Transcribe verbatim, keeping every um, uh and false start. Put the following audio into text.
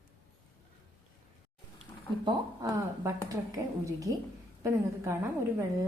ഇപ്പോൾ ബട്ടറൊക്കെ ഉരുകി. ഇപ്പോൾ നിങ്ങൾക്ക് കാണാം ഒരു വെള്ള.